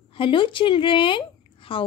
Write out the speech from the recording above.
Hello children, how